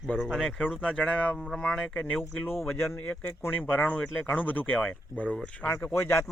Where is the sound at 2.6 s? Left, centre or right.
Left.